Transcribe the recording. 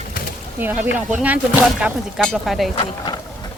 นี่แหละค่ะพี่น้องผลงานเพิ่นก่อนกลับเพิ่นสิกลับแล้วค่ะได้สิ